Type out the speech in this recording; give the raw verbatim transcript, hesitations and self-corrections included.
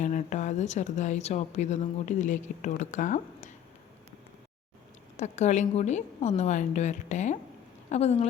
കേട്ടോ. അത് ചെറുതായി ചോപ്പ് ചെയ്തതും കൂടി ഇതിലേക്ക് ഇട്ട് കൊടുക്കാം. തക്കാളിയും കൂടി ഒന്ന് വഴണ്ടി വരട്ടെ. അപ്പോൾ നിങ്ങൾ